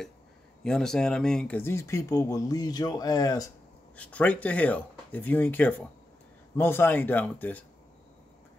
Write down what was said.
You understand what I mean? Because these people will lead your ass straight to hell if you ain't careful. Most I ain't down with this.